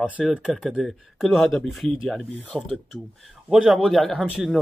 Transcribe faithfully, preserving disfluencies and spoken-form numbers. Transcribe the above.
عصير الكركديه، كله هذا بيفيد يعني بخفض الثوم. وبرجع بقول يعني اهم شيء انه.